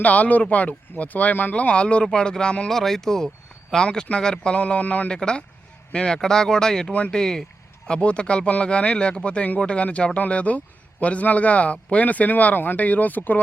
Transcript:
ఆలూరుపాడు, వత్సవాయి మండలం ఆలూరుపాడు గ్రామంలో రైతు రామకృష్ణ గారి పొలంలో ఉన్నామండి. ఇక్కడ మేము ఎక్కడా కూడా ఎటువంటి అభూత కల్పనలు కానీ లేకపోతే ఇంకోటి కానీ చెప్పడం లేదు. ఒరిజినల్గా పోయిన శనివారం అంటే ఈరోజు శుక్రవారం.